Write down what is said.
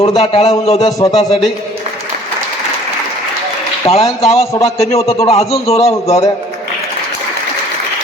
जोरदार टाळ्या होऊन जाऊ द्या स्वतःसाठी. टाळ्यांचा आवाज थोडा कमी होता, थोडा अजून जोरात होता द्या.